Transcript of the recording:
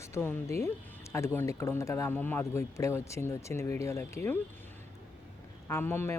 ఉంది. అదిగోండి ఇక్కడ ఉంది కదా అమ్మమ్మ, అదిగో ఇప్పుడే వచ్చింది వీడియోలోకి. అమ్మమ్మ.